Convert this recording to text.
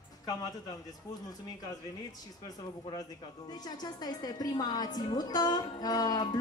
Cam atât am de spus, mulțumim că ați venit și sper să vă bucurați de cadou. Deci aceasta este prima ținută.